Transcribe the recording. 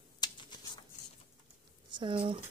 So.